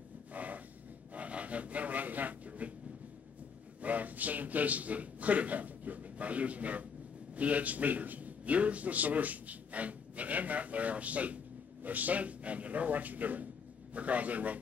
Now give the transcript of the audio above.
I have never let it happen to me, but I've seen cases that it could have happened to me by using the pH meters. Use the solutions, and in that they are safe. They're safe, and you know what you're doing, because they will.